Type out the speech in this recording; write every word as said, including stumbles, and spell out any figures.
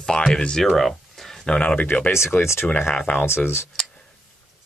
Five zero. No, not a big deal. Basically, it's two and a half ounces.